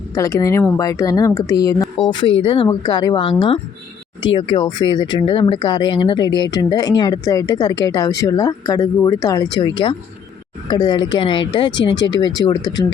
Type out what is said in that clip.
തിളയ്ക്കുന്നതിന് മുമ്പായിട്ട് തന്നെ നമുക്ക് തീ ഒന്ന് ഓഫ് ചെയ്ത് നമുക്ക് കറി വാങ്ങാം. തീയൊക്കെ ഓഫ് ചെയ്തിട്ടുണ്ട്. നമ്മുടെ കറി അങ്ങനെ റെഡി ആയിട്ടുണ്ട്. ഇനി അടുത്തതായിട്ട് കറിക്കായിട്ട് ആവശ്യമുള്ള കടുക് കൂടി താളിച്ചൊഴിക്കാം. കടുക് താളിക്കാനായിട്ട് ചീനച്ചട്ടി വെച്ച് കൊടുത്തിട്ടുണ്ട്.